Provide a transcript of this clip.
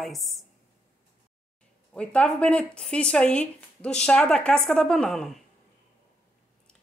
Oitavo benefício aí do chá da casca da banana.